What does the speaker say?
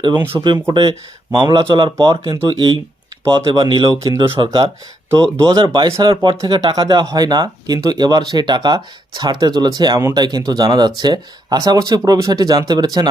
এবং সুপ্রিম কোর্টে মামলা চলার পর কিন্তু এই পথ এবার নিল কেন্দ্রীয় সরকার। তো 2022 সালের পর থেকে টাকা দেওয়া হয় না, কিন্তু এবার সেই টাকা ছাড়তে চলেছে এমনটাই কিন্তু জানা যাচ্ছে। আশা করছি পুরো বিষয়টি জানতে পেরেছেন।